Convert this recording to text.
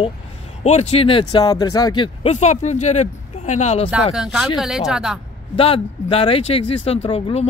Oricine ți-a adresat, îți fac plângere penală, îți fac. Dacă încalcă legea, da. Da, dar aici există într-o glumă.